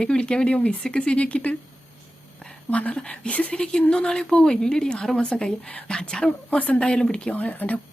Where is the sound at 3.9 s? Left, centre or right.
Left.